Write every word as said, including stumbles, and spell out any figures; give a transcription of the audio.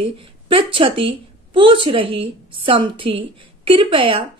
पृच्छति पूछ रही, समथी कृपया।